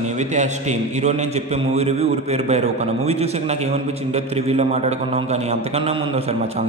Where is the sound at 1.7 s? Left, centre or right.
Right.